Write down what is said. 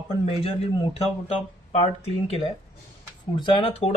आपण मेजरली मोठा मोठा पार्ट क्लीन केलाय. पुढचा आहे ना थोडा.